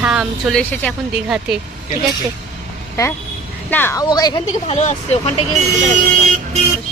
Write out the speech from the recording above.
ধাম চলে এসেছে এখন দীঘাতে, ঠিক আছে? হ্যাঁ না, ও এখান থেকে ভালো আসছে, ওখানটা গিয়ে উঠবে না।